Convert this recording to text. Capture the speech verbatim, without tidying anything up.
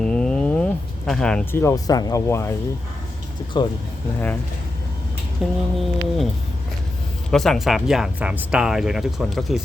อาหารที่เราสั่งเอาไว้ ทุกคนนะฮะ นี่ เราสั่ง สาม อย่าง สาม สไตล์เลยนะทุกคนก็คือ